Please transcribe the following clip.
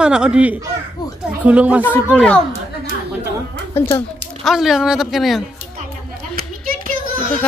Anak di gulung Mas Sipul ya. Kencang. Awas liang natap kene yang. Itu.